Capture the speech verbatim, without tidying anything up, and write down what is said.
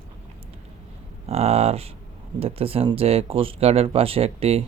আর দেখতেছেন যে কোস্টগার্ডের পাশে একটি।